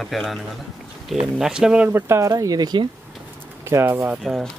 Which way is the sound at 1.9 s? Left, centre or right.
Right.